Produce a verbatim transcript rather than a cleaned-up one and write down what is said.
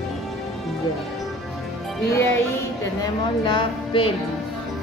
Ya. Y de ahí tenemos la pelvis.